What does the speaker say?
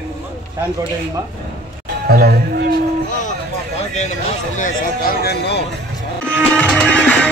Fan కోటేయండి. Hello.